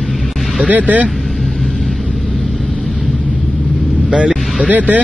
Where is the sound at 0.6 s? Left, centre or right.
Right.